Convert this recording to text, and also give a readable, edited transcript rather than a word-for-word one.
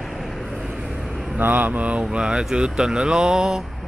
那么我们来就是等人喽。